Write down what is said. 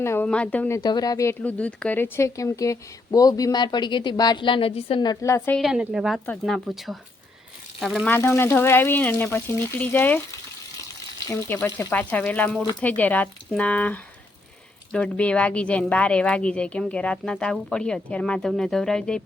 હવે માધવને ધવરાવી એટલું દૂધ કરે છે, કેમ કે બહુ બીમાર પડી ગઈ હતી. બાટલા નજીસર નટલા સડ્યા ને એટલે વાત જ ના પૂછો. તો આપણે માધવને ધવરાવીને અને પછી નીકળી જાય, કેમ કે પછી પાછા વહેલા મોડું થઈ જાય. રાતના 1:30-2 વાગી જાય ને 12 વાગી જાય, કેમ કે રાતના તો આવવું પડે. અત્યારે માધવને ધવરાવી જાય.